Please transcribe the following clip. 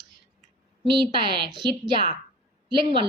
มีแต่คิดอยากเร่งวัน